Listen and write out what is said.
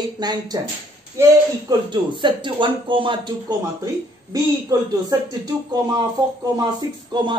8, 9, 10. A equal to set 1, 2, 3, B equal to set 2, 4, 6,